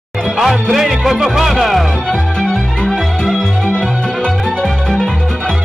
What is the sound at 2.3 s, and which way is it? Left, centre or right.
Music, left.